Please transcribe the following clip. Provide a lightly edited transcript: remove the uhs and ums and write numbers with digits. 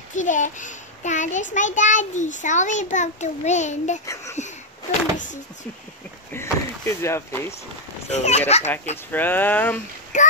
Today, that is my daddy. Sorry about the wind. Good job, Pace. So we got a package from...